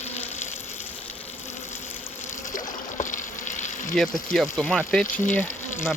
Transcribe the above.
Є такі автоматичні на